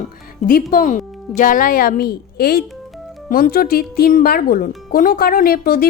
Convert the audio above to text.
দীপং জ্বালায়ামি এই মন্ত্রটি তিনবার বলুন। কোনো কারণে প্রদীপ